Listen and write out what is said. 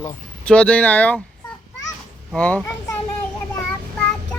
ચો જઈને આવ્યો? હા.